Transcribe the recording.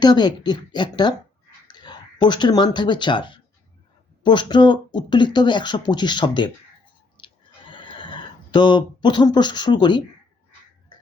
হবে একটা প্রশ্নের মান থাকবে 4। প্রশ্ন উত্তর লিখতে হবে 125 শব্দে। তো প্রথম প্রশ্ন শুরু করি।